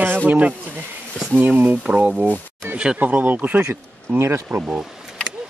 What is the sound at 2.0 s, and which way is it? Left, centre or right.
Speech, right.